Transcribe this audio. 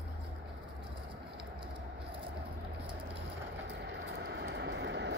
(no speech)